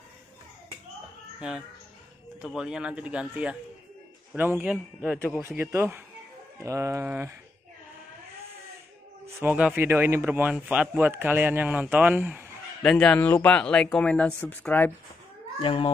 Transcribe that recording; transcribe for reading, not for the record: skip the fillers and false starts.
Nah, tutup olinya nanti diganti ya. Udah mungkin udah cukup segitu. Semoga video ini bermanfaat buat kalian yang nonton. Dan jangan lupa like, comment, dan subscribe yang mau.